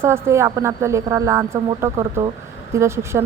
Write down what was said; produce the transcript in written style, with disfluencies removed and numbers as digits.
असते, आपण आपल्या लेकराला लहानचं मोठं करतो, तिला शिक्षण.